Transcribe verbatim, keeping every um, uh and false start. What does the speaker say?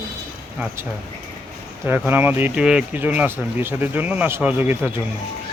আচ্ছা, তো এখন আমাদের ইউটিউবে কী জন্য আসলেন? বিয়ে শাদীর জন্য না সহযোগিতার জন্য?